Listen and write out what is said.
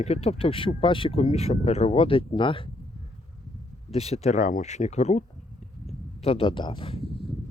Тобто всю пасіку Міша переводить на десятирамочник Рут та Дадан.